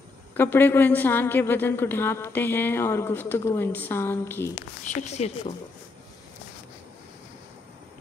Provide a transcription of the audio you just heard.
कपड़े को इंसान के बदन को ढांपते हैं और गुफ्तगू इंसान की शख्सियत को।